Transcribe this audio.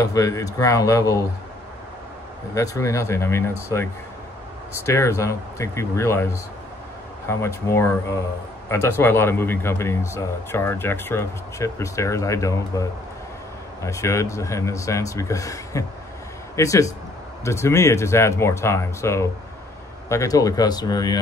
But it's ground level. That's really nothing. I mean, that's like stairs. I don't think people realize how much more, that's why a lot of moving companies charge extra shit for stairs. I don't, but I should in a sense, because it's just, to me, it just adds more time. So like I told the customer,